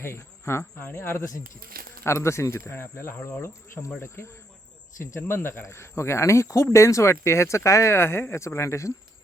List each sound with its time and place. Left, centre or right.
0.0 s speech: left
0.6 s speech: left
5.3 s speech: left
7.9 s speech: left